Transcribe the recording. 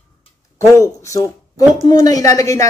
Coke. So, Coke muna ilalagay natin.